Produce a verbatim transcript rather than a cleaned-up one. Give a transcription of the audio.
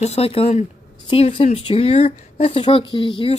Just like, um, Steven Sims Junior That's the truck he used.